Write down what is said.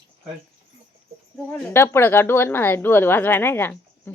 डपड का डोल म्हणा, डोल वाजवाय नाही का?